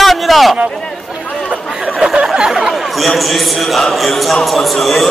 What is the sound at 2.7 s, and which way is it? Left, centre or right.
Speech, centre.